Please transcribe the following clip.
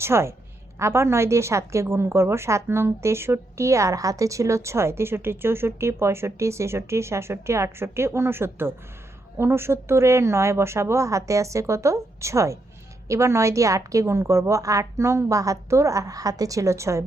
6। আবার 9 দিয়ে 7কে গুণ করব, 7 নং 63 আর হাতে ছিল 6, 63, 64, 65, 66, 67, 68, 69। 69-এর 9 বসাবো, হাতে আছে কত? 6। এবার 9 দিয়ে 8কে গুণ করব, 8 নং 72 আর হাতে ছিল 6।